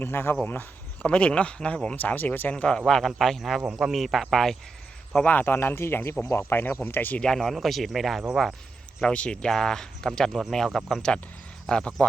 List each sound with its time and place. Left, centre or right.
0.0 s speech: left
1.0 s speech: centre
2.0 s speech: left
2.5 s speech: centre
5.1 s speech: left
7.2 s speech: centre
9.1 s speech: centre
11.7 s speech: centre